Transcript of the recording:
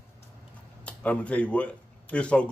I'm gonna tell you what, it's so good.